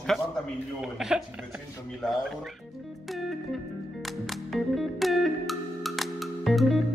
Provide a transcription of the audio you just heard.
50 milioni 500 mila euro.